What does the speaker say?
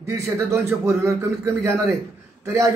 150 ते 200 four wheeler कमीत कमी जाणार आहेत. तरी.